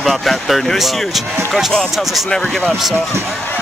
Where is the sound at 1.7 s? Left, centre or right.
Centre.